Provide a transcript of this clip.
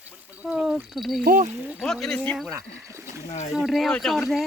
โอ้ กรี โอ้ บ่กินได้ 10 พุ่นน่ะ เข้าแล้ว เข้าแล้